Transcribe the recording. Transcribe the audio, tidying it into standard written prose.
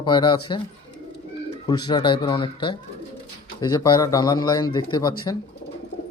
পায়রা আছে, ফুলশিরা টাইপের অনেকটা। এই যে পায়রা ডানান লাইন দেখতে পাচ্ছেন।